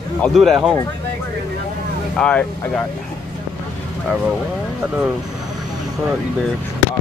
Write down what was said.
I'll do it at home. All right, I got it. All right, bro. What the fuck you there?